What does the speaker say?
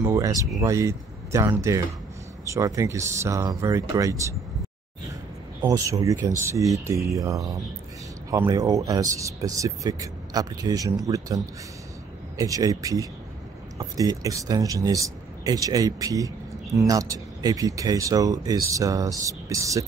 OS right down there. So I think it's very great. Also, you can see the HarmonyOS specific application written HAP. Of the extension is HAP, not APK, so it's specific.